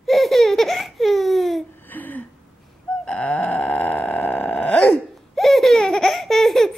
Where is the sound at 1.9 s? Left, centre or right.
Left.